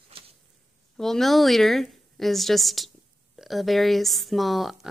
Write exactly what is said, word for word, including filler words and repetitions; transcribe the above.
Well, milliliter is just a very small